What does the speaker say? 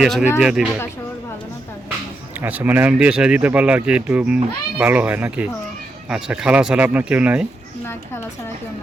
বিয়ে শাদী দিয়ে দিবে। ঢাকা শহর ভালো না, তার জন্য। আচ্ছা, মানে আমি বিয়ে শাদী দিতে পারলে আর কি একটু ভালো হয় নাকি? হ্যাঁ। আচ্ছা, খালা ছাড়া আপনার কেউ নাই? না, খেলা ছাড়া কেউ।